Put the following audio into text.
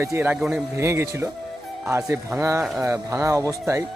হয়েছে, এর আগে অনেক ভেঙে গেছিলো, আর সে ভাঙা অবস্থায়।